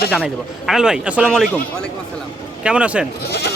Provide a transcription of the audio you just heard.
জানাই দেবো। আনাল ভাই, আসসালামু আলাইকুম। ওয়ালাইকুম আসসালাম। কেমন আছেন?